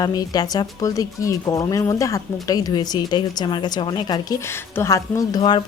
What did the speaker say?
আমি touch up বলতে কি, গরমের মধ্যে হাত মুখটাই ধুয়েছি, এটাই হচ্ছে আমার কাছে অনেক আর কি। তো হাত মুখ ধোয়ার।